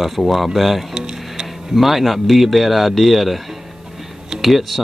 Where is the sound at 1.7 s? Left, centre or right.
Centre.